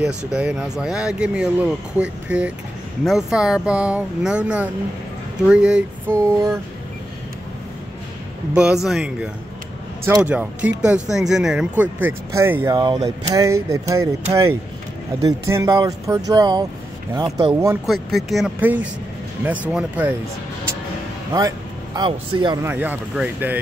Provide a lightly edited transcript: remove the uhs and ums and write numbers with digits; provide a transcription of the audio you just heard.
Yesterday, and I was like, give me a little quick pick. No fireball, no nothing. 384 Buzzinga. Told y'all, keep those things in there. Them quick picks pay, y'all. They pay, they pay, they pay. I do $10 per draw, and I'll throw one quick pick in a piece, and that's the one that pays. All right, I will see y'all tonight. Y'all have a great day.